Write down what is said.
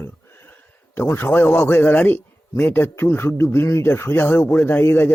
তখন সবাই অবাক হয়ে গেল, আরে মেয়েটার চুল শুদ্ধ বিনুনিটা সোজা হয়ে উপরে দাঁড়িয়ে গেছে।